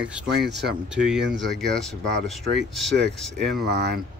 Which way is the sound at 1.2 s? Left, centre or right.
Right.